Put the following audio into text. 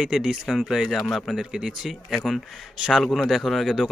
Discount প্রাইসে আমরা আপনাদেরকে দিচ্ছি। এখন শালগুলো দেখানোর আগে দোকান।